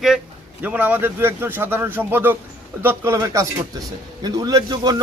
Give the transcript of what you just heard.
যেমন আমাদের দু একজন সাধারণ সম্পাদক দত্তকলমের কাজ করতেছে, কিন্তু উল্লেখযোগ্য অন্য।